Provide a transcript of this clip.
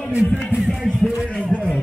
Insecticide spray and coil.